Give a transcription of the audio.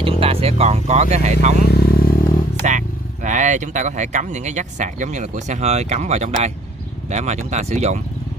Chúng ta sẽ còn có cái hệ thống sạc. Đây, chúng ta có thể cắm những cái jack sạc giống như là của xe hơi cắm vào trong đây để mà chúng ta sử dụng.